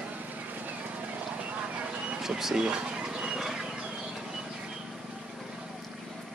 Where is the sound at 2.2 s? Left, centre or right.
Centre.